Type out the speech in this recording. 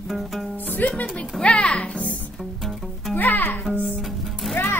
Swim in the grass. Grass. Grass.